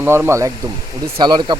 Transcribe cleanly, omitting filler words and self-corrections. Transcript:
Normal একদম। ওটি স্যালোয়ার কাপড়।